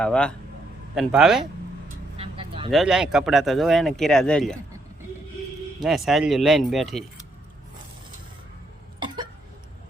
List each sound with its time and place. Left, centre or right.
0.0 s speech: centre
2.1 s vehicle: right
2.6 s speech: centre
5.8 s speech: centre